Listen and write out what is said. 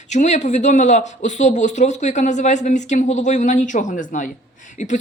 Чому я повідомила особу Островську, яка називає себе міським головою, вона нічого не знає. І по